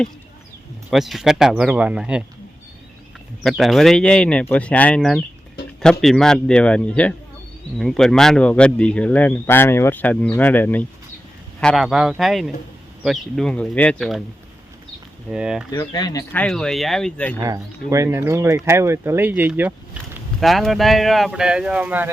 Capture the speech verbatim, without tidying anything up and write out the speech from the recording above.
પછી કટા ભરવાના હે. કટા ભરાઈ જાય ને પછી આઈના થપ્પી મારી દેવાની છે, ઉપર માંડવો કરી દીધો એટલે ને પાણી વરસાદનું નડે નહીં. સારા ભાવ થાય ને પછી ડુંગળી વેચવાની. એટલે જો કઈ ને ખાયું હોય એ આવી જાય. હા, કોઈને ડુંગળી ખાવી હોય તો લઈ જઈજો. ચાલો ડાયરો, આપણે જો અમારે.